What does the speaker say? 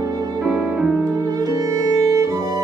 (no speech)